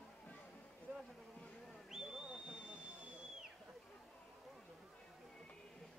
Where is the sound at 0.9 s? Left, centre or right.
Right.